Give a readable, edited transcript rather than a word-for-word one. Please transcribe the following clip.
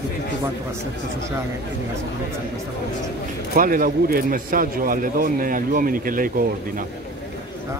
Su tutto quanto l'assetto sociale e della sicurezza di questa provincia. Qual è l'augurio e il messaggio alle donne e agli uomini che lei coordina?